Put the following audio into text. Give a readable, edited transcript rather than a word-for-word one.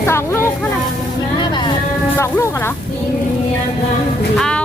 สองลูกเท่าไหร่ สองลูกเหรอ เอา